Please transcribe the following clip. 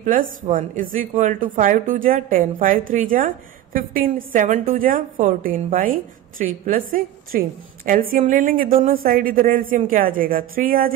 plus 1 is equal to 5 2 जा 10, 5 3 जा 15, 7 2 जा 14 by 3 plus 3। LCM ले लेंगे दोनों साइड, इधर एलसीएम क्या आ जाएगा 3 आ जाएगा।